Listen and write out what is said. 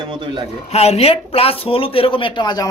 মতোই লাগে। হ্যাঁ, রেড প্লাস হলুদ এরকম একটা মাঝে।